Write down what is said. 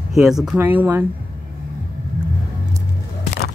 Here's a green one.